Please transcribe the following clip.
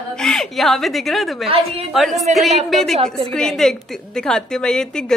यहाँ पे दिख रहा है तुम्हें, और स्क्रीन भी दिखाती हूँ मैं, ये इतनी।